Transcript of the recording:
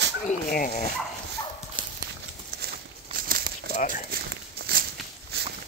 Spider.